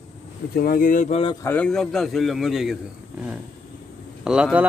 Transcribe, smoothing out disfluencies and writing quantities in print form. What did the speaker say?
তোমাকে এই পাড়া খালেক জর্দার ছিল, মরে গেছে। হ্যাঁ, আল্লাহ তাআলা।